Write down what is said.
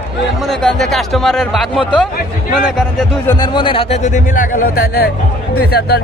মনে করেন যে কাস্টমারের ভাগ মতো, মনে করেন যে দুইজনের মনের হাতে যদি মিলা গেল তাহলে 2, 4, 10।